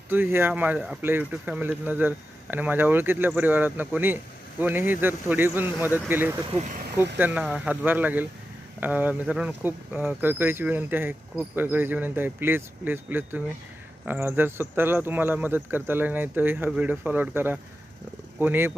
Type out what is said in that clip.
तू ह्या आपल्या यूट्यूब फॅमिलीतनं जर आणि माझ्या ओळखीतल्या परिवारातनं कोणीही जर थोडी पण मदत केली तर खूप खूप त्यांना हातभार लागेल. मित्रांनो, खूप कळकळीची विनंती आहे, खूप कळकळीची विनंती आहे. Please please please तुम्ही जर स्वतःला तुम्हाला मदत करता आली नाही तर हा व्हिडिओ फॉरवर्ड करा. कोणीही.